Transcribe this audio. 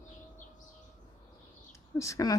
Just gonna